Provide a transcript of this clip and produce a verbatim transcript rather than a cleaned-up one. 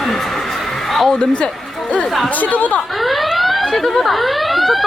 어, 냄새. 으, 취두부다. 취두부다. 미쳤다.